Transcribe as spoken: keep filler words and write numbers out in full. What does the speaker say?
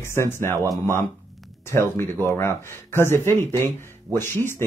Sense now why my mom tells me to go around. Because if anything, what she's thinking.